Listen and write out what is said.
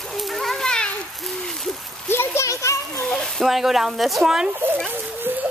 You want to go down this one?